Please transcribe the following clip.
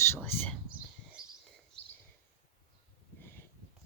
Залишилося.